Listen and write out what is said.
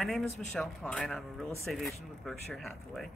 My name is Michelle Klein. I'm a real estate agent with Berkshire Hathaway.